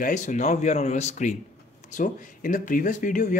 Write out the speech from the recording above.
Guys, so now we are on our screen. So in the previous video we